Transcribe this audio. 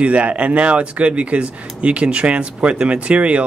Do that. And now it's good because you can transport the material.